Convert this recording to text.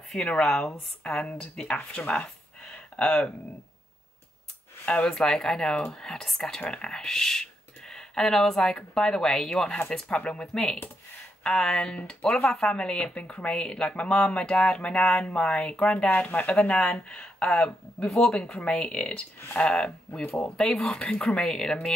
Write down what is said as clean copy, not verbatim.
Funerals and the aftermath. I was like, I know how to scatter an ash. And then I was like, by the way, you won't have this problem with me. And all of our family have been cremated, like my mom, my dad, my nan, my granddad, my other nan. We've all been cremated. They've all been cremated, and me.